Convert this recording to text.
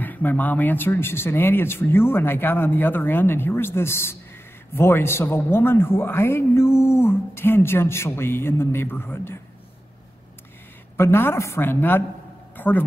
My mom answered, and she said, "Andy, it's for you." And I got on the other end, and here was this voice of a woman who I knew tangentially in the neighborhood, but not a friend, not part of